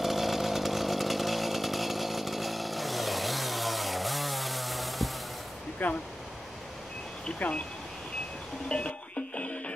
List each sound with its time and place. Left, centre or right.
0.0 s chainsaw: centre
5.8 s speech: left
7.4 s speech: left
8.6 s music: left